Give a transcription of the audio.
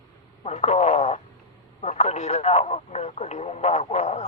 มันก็ดีแล้วนะก็ดีมากๆว่า